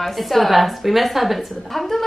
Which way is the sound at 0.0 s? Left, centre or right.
Centre.